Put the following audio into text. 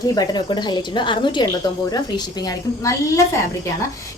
ഈ ബട്ടൺ ഒക്കെ കൊണ്ട് ഹൈലൈറ്റ് ഉണ്ട്. 689 രൂപ ഫ്രീ ഷിപ്പിംഗ് ആയിരിക്കും. നല്ല ഫാബ്രിക് ആണ്.